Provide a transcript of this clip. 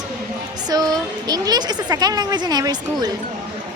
So English is a second language in every school.